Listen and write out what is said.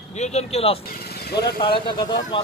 नियोजन केलं असतं. जोरात टाळ्याच्या गजरात.